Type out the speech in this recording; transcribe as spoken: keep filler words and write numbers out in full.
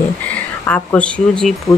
आपको शिव जी।